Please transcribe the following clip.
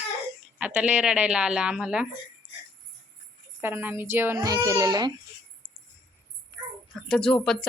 आता लय रडायला आला आम्हाला, कारण आम्ही जेवण नाही केलेलं आहे, फक्त झोपच.